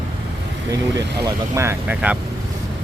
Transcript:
เมนูเด็ดอร่อยมากๆนะครับ